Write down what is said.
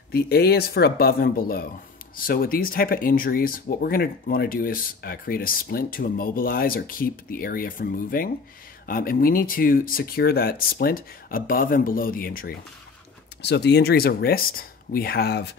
The A is for above and below. So with these type of injuries, what we're going to want to do is create a splint to immobilize or keep the area from moving. And we need to secure that splint above and below the injury. So if the injury is a wrist, we have